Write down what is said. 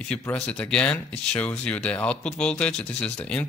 If you press it again, it shows you the output voltage. This is the